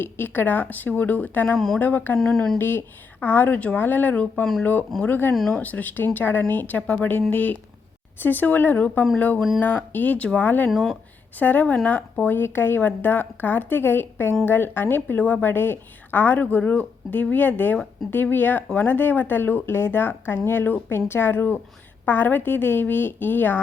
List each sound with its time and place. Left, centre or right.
0.0 s speech: left
1.5 s speech: centre
1.8 s speech: left
2.1 s speech: centre
2.6 s speech: left
5.3 s speech: centre
5.5 s speech: left
10.7 s speech: centre
11.3 s speech: left